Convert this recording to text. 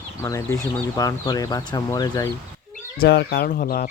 মানে দেশি মুরগি পালন করে বাচ্চা মরে যায়। যাওয়ার কারণ হলো।